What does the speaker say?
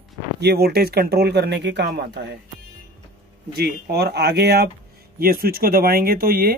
ये voltage control करने के काम आता है जी। और आगे आप ये स्विच को दबाएंगे तो ये।